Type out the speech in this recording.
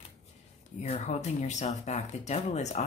You're holding yourself back. The devil is